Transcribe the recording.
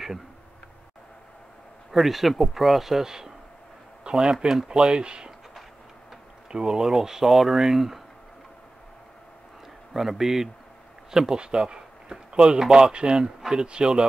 Pretty simple process. Clamp in place, do a little soldering, run a bead, simple stuff. Close the box in, get it sealed up.